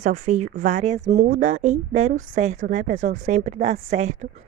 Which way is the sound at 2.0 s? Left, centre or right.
Right.